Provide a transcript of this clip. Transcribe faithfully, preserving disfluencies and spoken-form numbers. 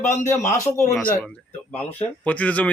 বান দিয়ে মাছও করুন যায়। মাছও করণ যায়। তো মানুষের পতিত জমি।